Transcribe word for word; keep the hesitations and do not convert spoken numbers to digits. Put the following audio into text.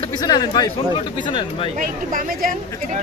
পিছনে আনেন ভাই, ফোনগুলো একটু পিছনে আনেন ভাই। ভাই একটু বামে যান।